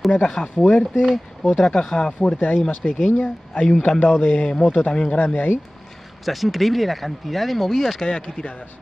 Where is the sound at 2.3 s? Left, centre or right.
Left.